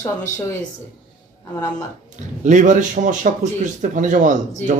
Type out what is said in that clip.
সমস্যা হয়েছে আমার আম্মার। লিভারের সমস্যা, ফুসফুসে পানি জমা।